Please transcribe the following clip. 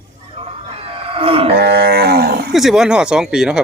คือสิบ่ทันฮอด2 ปีเนาะครับ